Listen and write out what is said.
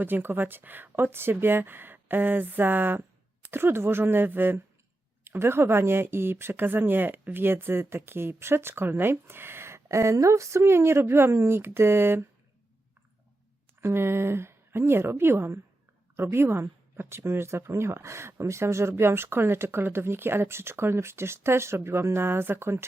Podziękować od siebie za trud włożony w wychowanie i przekazanie wiedzy takiej przedszkolnej. No, w sumie nie robiłam nigdy. A nie, robiłam. Robiłam. Patrzcie, bym już zapomniała. Bo myślałam, że robiłam szkolne czekoladowniki, ale przedszkolne przecież też robiłam na zakończenie.